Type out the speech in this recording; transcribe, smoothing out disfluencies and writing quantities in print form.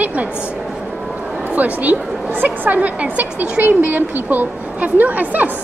Statements. Firstly, 663 million people have no access.